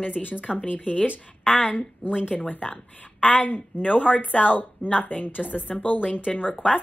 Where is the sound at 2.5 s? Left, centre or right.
Left.